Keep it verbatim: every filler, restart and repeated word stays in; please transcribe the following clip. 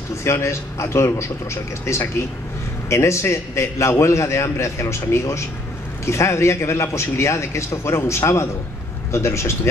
Instituciones, a todos vosotros, el que estéis aquí, en ese de la huelga de hambre hacia los amigos, quizá habría que ver la posibilidad de que esto fuera un sábado, donde los estudiantes